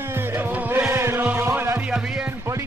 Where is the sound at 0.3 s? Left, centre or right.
Right.